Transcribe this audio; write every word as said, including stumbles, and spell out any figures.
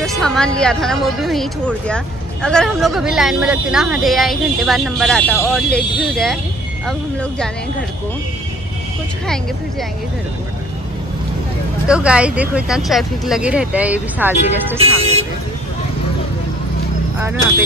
जो सामान लिया था ना वो भी वहीं छोड़ दिया। अगर हम लोग अभी लाइन में लगते ना, आधे या एक घंटे बाद नंबर आता और लेट भी हो जाए। अब हम लोग जा रहे हैं घर को, कुछ खाएंगे फिर जाएंगे घर को। तो गाइस देखो इतना ट्रैफिक लगे रहता है ये विशाल के जैसे सामने पे, और वहाँ पे।